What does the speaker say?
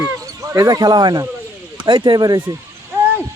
এই যে খেলা হয় না, এই তো এবার এসে।